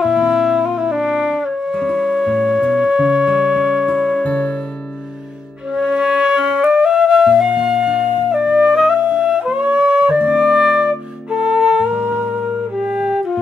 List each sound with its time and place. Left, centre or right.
0.0 s music: centre
2.0 s music: centre
2.8 s music: centre
4.2 s music: left
5.8 s music: centre
10.4 s music: centre
12.9 s music: centre